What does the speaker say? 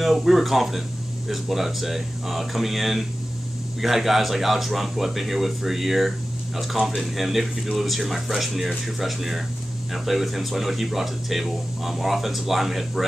No, we were confident, is what I would say. Coming in, we had guys like Alex Rump, who I've been here with for a year. I was confident in him. Nick Ricciardulli was here my freshman year, true freshman year, and I played with him, so I know what he brought to the table. Our offensive line, we had Brett.